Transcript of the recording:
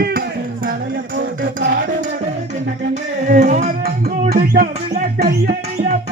தலைய போட்டு பாடுவது சின்ன கண்ணு. கூடி கவிழ கையறிய.